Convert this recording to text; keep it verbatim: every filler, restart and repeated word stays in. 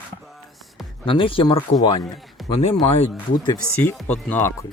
На них є маркування, вони мають бути всі однакові.